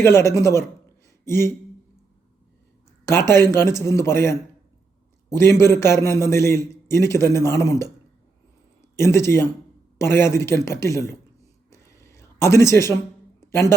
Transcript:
അടങ്ങുന്നവർ ഈ കാട്ടായം കാണിച്ചതെന്ന് പറയാൻ ഉദയംപേരൂർക്കാരനെന്ന നിലയിൽ എനിക്ക് തന്നെ നാണമുണ്ട്. എന്ത് ചെയ്യാം, പറയാതിരിക്കാൻ പറ്റില്ലല്ലോ. അതിനുശേഷം.